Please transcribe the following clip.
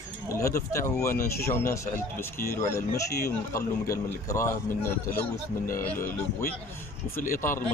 الهدف تاعو هو ان نشجعوا الناس على التبسكيل وعلى المشي ونقللوا من الكراهب، من التلوث، من le bruit. وفي الإطار.